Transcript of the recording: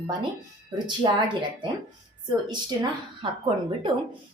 ತುಂಬಾ ರುಚಿಯಾಗಿರುತ್ತೆ. ಸೊ ಇಷ್ಟನ್ನು ಹಾಕ್ಕೊಂಡ್ಬಿಟ್ಟು.